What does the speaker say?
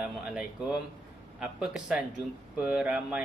Assalamualaikum. Apa kesan jumpa ramai